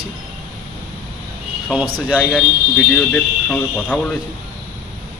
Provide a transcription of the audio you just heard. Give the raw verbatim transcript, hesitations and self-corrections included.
সমস্ত জায়গারই বিডিওদের সঙ্গে কথা বলেছি।